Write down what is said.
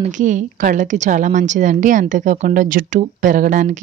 మనకి కళ్ళకి చాలా మంచిదండి. అంతేకాకుండా జుట్టు పెరగడానికి.